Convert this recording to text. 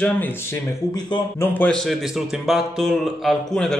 Il seme cubico, non può essere distrutto in battle, alcune delle